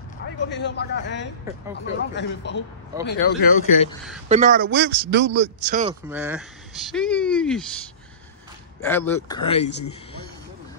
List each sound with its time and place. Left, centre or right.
0.5 s a man's voice: left
4.3 s speech: right
6.0 s speech: centre
8.8 s speech: centre